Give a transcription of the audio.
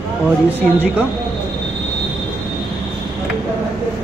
और ये CNG का।